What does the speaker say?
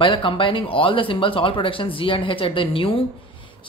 By the combining all the symbols, all productions G and H at the new